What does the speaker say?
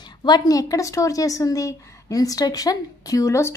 వాటిని ఎక్కడ స్టోర్ చేస్తుంది? ఇన్స్ట్రక్షన్ క్యూలో.